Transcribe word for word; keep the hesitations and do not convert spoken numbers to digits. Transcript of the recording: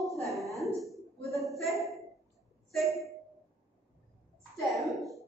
Plant with a thick, thick stem.